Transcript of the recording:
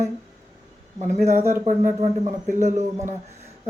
మన మీద ఆధారపడినటువంటి మన పిల్లలు, మన